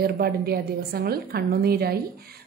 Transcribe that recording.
വേർപാടിന്റെ ആ ദിവസങ്ങളിൽ കണ്ണുനീരായി.